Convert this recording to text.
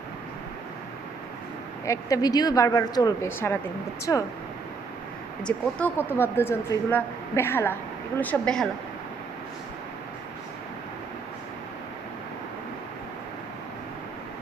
একটা ভিডিও বারবার চলবে সারাদিন, বুঝছো? যে কত কত বাদ্যযন্ত্র, এগুলা বেহালা, এগুলো সব বেহালা।